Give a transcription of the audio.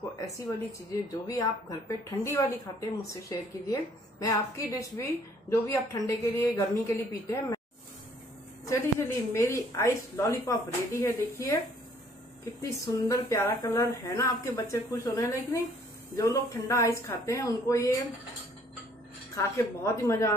को ऐसी वाली चीजें जो भी आप घर पे ठंडी वाली खाते हैं मुझसे शेयर कीजिए। मैं आपकी डिश भी जो भी आप ठंडे के लिए गर्मी के लिए पीते हैं। चलिए चलिए, मेरी ice lollipop ready है। देखिए कितनी सुंदर प्यारा कलर है ना, आपके बच्चे खुश होने लायक नहीं। जो लोग ठंडा आइस खाते हैं उनको ये खा के बहुत ही मजा।